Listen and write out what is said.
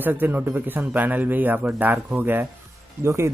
सकते notification panel भी यहाँ पर डार्क हो गया है, जो कि।